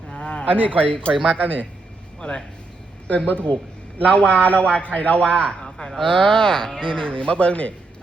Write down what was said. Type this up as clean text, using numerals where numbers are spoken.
อันนี้ข่อยมักอันนี้ อะไร เอิ้นบ่ถูกลาวาลาวาไข่ลาวา อ๋อไข่ลาวา เออนี่นี่นี่มาเบิ้งนี่